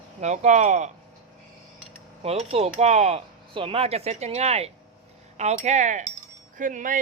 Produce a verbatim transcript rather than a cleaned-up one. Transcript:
แล้วก็ หัวลูกสูบก็ส่วนมากจะเซ็ตกันง่าย เอาแค่ขึ้นไม่